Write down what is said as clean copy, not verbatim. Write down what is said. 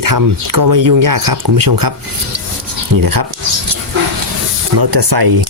ทำก็ไม่ยุ่งยากครับคุณผู้ชมครับ นี่นะครับ เราจะใส่